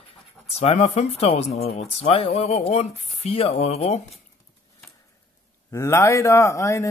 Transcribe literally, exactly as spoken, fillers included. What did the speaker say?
Zweimal fünftausend Euro, zwei Euro und vier Euro. Leider eine.